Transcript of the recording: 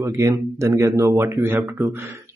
Again. Then guys, now what you have to do,